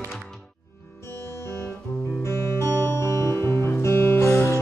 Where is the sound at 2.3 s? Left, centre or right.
Left.